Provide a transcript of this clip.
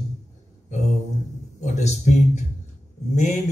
At a speed. Maybe.